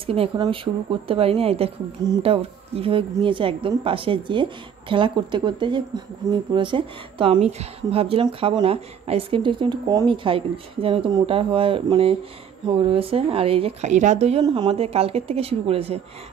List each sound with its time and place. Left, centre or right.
0.0 s speech: right